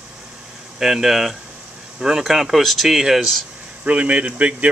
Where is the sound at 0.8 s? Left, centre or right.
Centre.